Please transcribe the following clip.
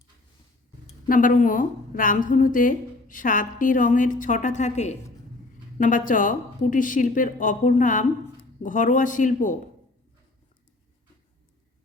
Number ঙ, রামধনুতে 7টি রঙের ছটা থাকে। নাম্বার চ, কুটির শিল্পের অপর নাম ঘরোয়া শিল্প।